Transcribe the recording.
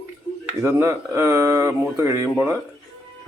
ഇതൊന്ന് മൂത്ത് കഴിയുമ്പോൾ.